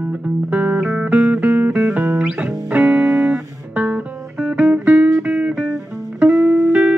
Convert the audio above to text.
(no speech)